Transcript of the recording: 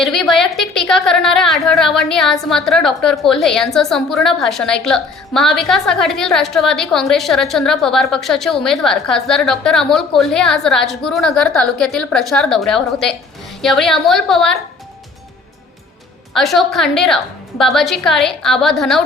एरवी वैयक्तिक टीका करणाऱ्या आढळरावांनी आज मात्र डॉक्टर कोल्हे यांचं संपूर्ण भाषण ऐकलं. महाविकास आघाडीतील राष्ट्रवादी काँग्रेस शरदचंद्र पवार पक्षाचे उमेदवार खासदार डॉक्टर अमोल कोल्हे आज राजगुरुनगर तालुक्यातील प्रचार दौऱ्यावर होते. यावेळी अमोल पवार, अशोक खांडेराव, बाबाजी काळे, आबा.